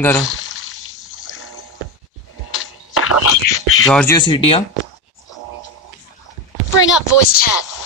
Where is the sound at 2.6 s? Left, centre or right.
Left.